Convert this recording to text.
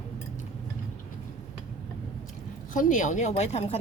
ข้าวเหนียวเนี่ยเอาไว้ทำข